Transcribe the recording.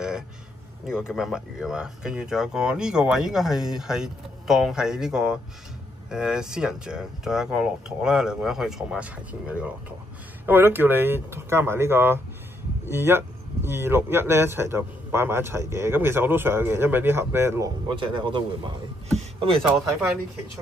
呢個叫咩墨魚啊嘛，跟住仲有個呢個位應該係當係呢個仙人掌，仲有一個駱駝啦，兩個人可以坐埋一齊添嘅呢個駱駝。咁我都叫你加埋呢個21261咧一齊就擺埋一齊嘅。咁其實我都想嘅，因為呢盒咧狼嗰隻咧我都會買。咁其實我睇翻呢期出。